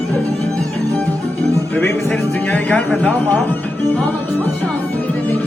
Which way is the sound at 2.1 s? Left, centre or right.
Left.